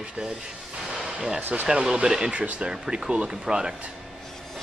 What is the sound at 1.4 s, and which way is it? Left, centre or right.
Speech, right.